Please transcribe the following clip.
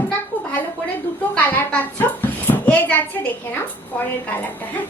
খুব ভালো করে দুটো কালার পাচ্ছ। এই যাচ্ছে, দেখে নাও পরের কালারটা। হ্যাঁ।